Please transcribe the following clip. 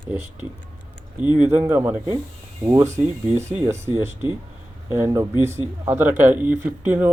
ST. ఈ విధంగా మనకి OC, BC, SC, ST and BC other ఈ 15.